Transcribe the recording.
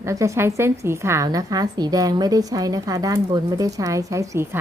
เราจะใช้เส้นสีขาวนะคะ สีแดงไม่ได้ใช้นะคะ ด้านบนไม่ได้ใช้ใช้สีขาว